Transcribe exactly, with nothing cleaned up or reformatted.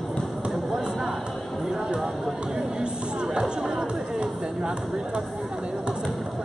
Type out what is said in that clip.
It was not. You, you, you stretch a little bit, and then you have to retuck, and then it looks like you're